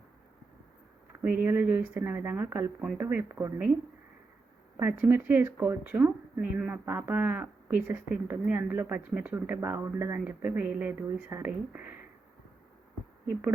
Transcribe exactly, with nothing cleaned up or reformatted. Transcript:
వీడియోలో చూపిస్తున్న విధంగా కలుపుకుంటూ వేపుకోండి. పచ్చిమిర్చి వేసుకోవచ్చు. నేను మా పాప పీసెస్ తింటుంది, అందులో పచ్చిమిర్చి ఉంటే బాగుండదని చెప్పి వేయలేదు ఈసారి. ఇప్పుడు.